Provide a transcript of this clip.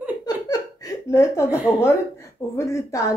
لقيتها دورت وفضلت.